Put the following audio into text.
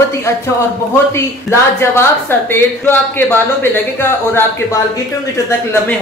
बहुत ही अच्छा और बहुत ही लाजवाब सा तेल जो आपके बालों पे लगेगा और आपके बाल गिटों गिटों तक लम्बे।